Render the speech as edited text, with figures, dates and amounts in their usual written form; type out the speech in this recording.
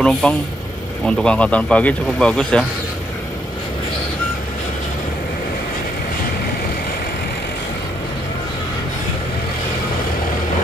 Penumpang untuk angkatan pagi cukup bagus ya.